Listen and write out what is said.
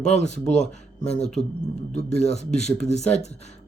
Бавилися, було в мене тут більше 50.